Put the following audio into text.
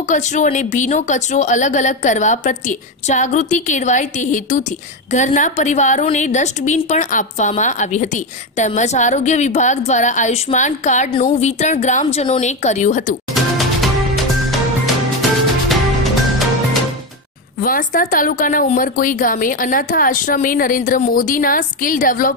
કચરો અને ભીનો કચરો અલગ અલગ કરવા પ્રત્યે જાગૃતિ કેળવાય તે હેતુથી ઘરના પરિવારોને ડસ્ટબિન પણ આપવામાં આવી હતી. તેમજ આરોગ્ય વિભાગ દ્વારા આયુષ્માન કાર્ડનું વિતરણ ગ્રામજનોને કર્યું હતું. વાંસદા તાલુકાના ઉમરકોઈ ગામે અનાથા આશ્રમે નરેન્દ્ર મોદીના સ્કિલ ડેવલપ